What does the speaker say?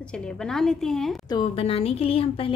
तो चलिए बना लेते हैं। तो बनाने के लिए हम पहले